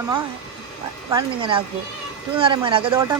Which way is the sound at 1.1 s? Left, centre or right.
Centre.